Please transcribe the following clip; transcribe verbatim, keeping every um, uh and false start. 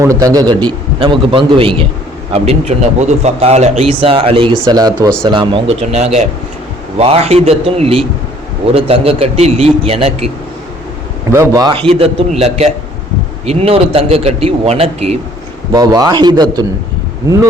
மூணு தங்க கட்டி நமக்கு பங்கு வைங்க அப்படின்னு சொன்னபோது ஃபகால ஈசா அலைஹி ஸலாத்து வஸ்ஸலாம் அவங்க சொன்னாங்க, வாஹிதத்துன் லி, ஒரு தங்க கட்டி லி எனக்கு, வ வாஹிதத்துன் லக்க, இன்னொரு தங்க கட்டி உனக்கு, வ வாஹிதத்துன் இன்னொரு.